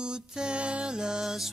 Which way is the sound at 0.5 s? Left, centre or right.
Right.